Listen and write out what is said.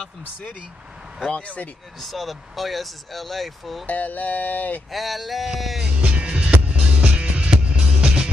Gotham City. Wrong city. I just saw the. Oh yeah, this is LA, fool. LA. LA.